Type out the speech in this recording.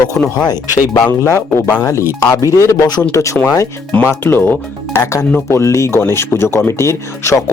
কখনো হয়? সেই বাংলা ও বাঙালি আবিরের বসন্ত ছোঁয়ায় মাতল 51 পল্লী গণেশ পুজো কমিটির সকল।